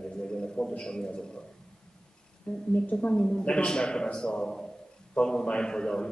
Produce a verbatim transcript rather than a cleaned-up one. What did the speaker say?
Hogy ennek pontosan mi az oka. Még csak annyi nem Nem ismertem ezt a tanulmányt, vagy a